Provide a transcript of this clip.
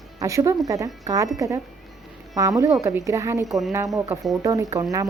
అశుభము కదా, కాదు కదా. మామూలుగా ఒక విగ్రహాన్ని కొన్నాము, ఒక ఫోటోని కొన్నాము.